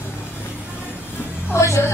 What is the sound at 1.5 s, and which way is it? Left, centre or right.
Music, left.